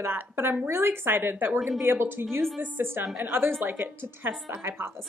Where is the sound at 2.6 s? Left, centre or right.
Right.